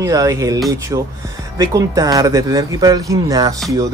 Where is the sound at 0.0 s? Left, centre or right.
Centre.